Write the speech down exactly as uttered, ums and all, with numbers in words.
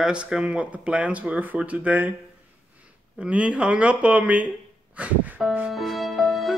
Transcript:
Ask him what the plans were for today, and he hung up on me.